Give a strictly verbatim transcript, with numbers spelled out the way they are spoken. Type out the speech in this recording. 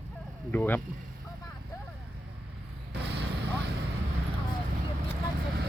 ดูครับ